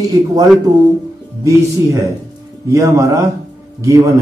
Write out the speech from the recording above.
Equal to BC है, ये हमारा गिवन।